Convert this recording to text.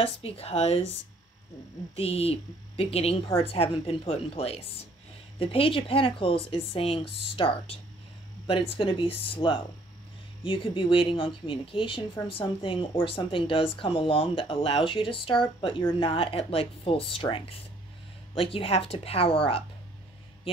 Just because the beginning parts haven't been put in place. The Page of Pentacles is saying start, but it's going to be slow. You could be waiting on communication from something, or something does come along that allows you to start, but you're not at like full strength. Like you have to power up.